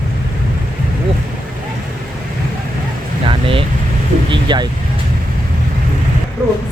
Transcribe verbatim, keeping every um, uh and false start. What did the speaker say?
โอ้ งานนี้ ยิ่งใหญ่ รวม